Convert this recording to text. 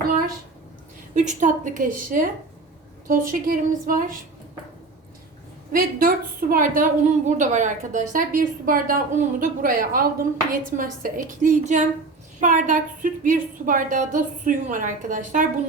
Var. 3 tatlı kaşığı toz şekerimiz var. Ve 4 su bardağı unum burada var arkadaşlar. 1 su bardağı unumu da buraya aldım. Yetmezse ekleyeceğim. Bardak süt, 1 su bardağı da suyum var arkadaşlar. Bunu